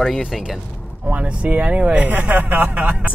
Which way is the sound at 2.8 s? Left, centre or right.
Right.